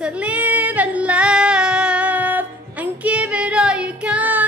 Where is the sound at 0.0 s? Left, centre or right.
Centre.